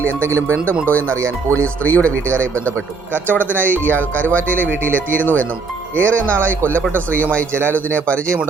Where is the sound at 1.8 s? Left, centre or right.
Left.